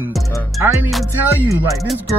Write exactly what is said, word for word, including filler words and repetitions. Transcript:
Uh, I ain't even tell you. Like, this girl.